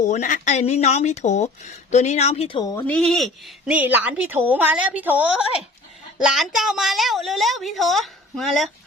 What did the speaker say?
นะไอ้นี่น้องพี่โถ ตัวนี้น้องพี่โถนี่ นี่หลานพี่โถมาแล้วพี่โถเอ้ย หลานเจ้ามาแล้วเร็วๆพี่โถมาเร็ว